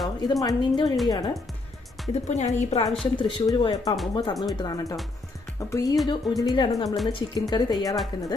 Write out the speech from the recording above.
ഇത് മണ്ണിന്റെ ഉരുളിയാണ്. ഇതിപ്പോൾ ഞാൻ ഈ പ്രാവശ്യം തൃശ്ശൂർ പോയപ്പോൾ അമ്മൂമ്മ തന്നു വിട്ടതാണ് കേട്ടോ. അപ്പോൾ ഈ ഒരു ഉരുളിയിലാണ് നമ്മളിന്ന് ചിക്കൻ കറി തയ്യാറാക്കുന്നത്.